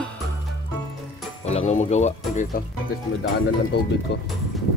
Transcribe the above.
Wala nga magawa dito. At least may daanan ng tubig ko.